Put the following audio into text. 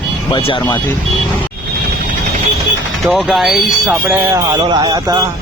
બજારમાંથી. તો ગાઈસ, આપણે હાલોલ આવ્યા હતા.